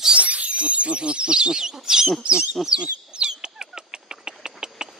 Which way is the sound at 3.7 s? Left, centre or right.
Right.